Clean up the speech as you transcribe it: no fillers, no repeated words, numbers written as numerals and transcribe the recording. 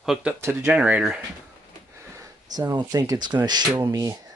hooked up to the generator. So I don't think it's going to show me.